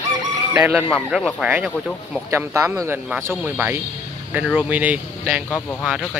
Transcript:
Đang lên mầm rất là khỏe nha cô chú. 180.000 mã số 17 Dendro Mini đang có vào hoa rất là.